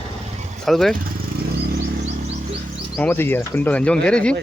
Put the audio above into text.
ચાલુ કરે. મોમતી ગયા પિન્ટો રંજન ઘેરે જી.